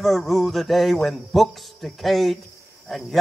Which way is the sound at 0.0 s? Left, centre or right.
Centre.